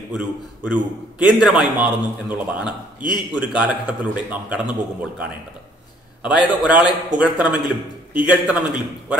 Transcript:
ഒരു കേന്ദ്രമായി മാറുന്നു എന്നുള്ളതാണ് ഈ ഒരു കാലഘട്ടത്തിലൂടെ നാം കടന്നു പോകുമ്പോൾ കാണേണ്ടത്. അതായത് ഒരാളെ പുകഴ്ത്തണമെങ്കിലും ഇകഴ്ത്തണമെങ്കിലും.